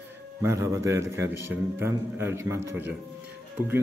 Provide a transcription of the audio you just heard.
Merhaba değerli kardeşlerim, ben Ercüment Hoca. Bugün